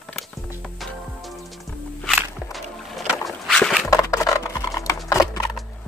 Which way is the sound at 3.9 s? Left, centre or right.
Left.